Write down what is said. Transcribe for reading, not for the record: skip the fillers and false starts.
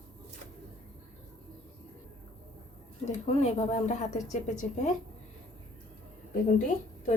দেখুন, এভাবে আমরা হাতের চেপে চেপে বেগুনটি তৈরি।